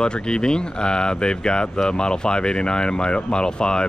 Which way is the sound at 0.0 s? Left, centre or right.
Left.